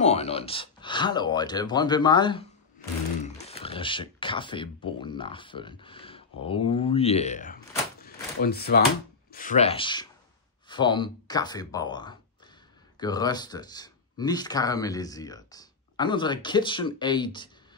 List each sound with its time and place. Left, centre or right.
0.0 s speech: centre
3.4 s speech: centre
8.0 s a sound: left
9.3 s speech: left